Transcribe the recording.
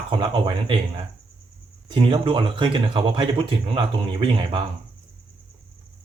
ความรักเอาไว้นั่นเองนะ ทีนี้เรามาดู oracle กันนะครับว่าไพ่จะพูดถึงเรื่องราวตรงนี้ว่ายังไงบ้าง